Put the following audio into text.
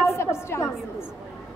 Substances.